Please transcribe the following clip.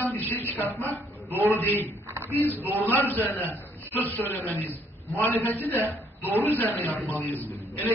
Bir şey çıkartmak doğru değil. Biz doğrular üzerine söz söylemeliyiz. Muhalefeti de doğru üzerine yapmalıyız.